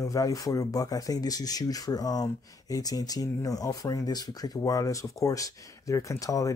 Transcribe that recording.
Value for your buck. I think this is huge for AT&T, you know, offering this for Cricket Wireless. Of course, they're consolidating.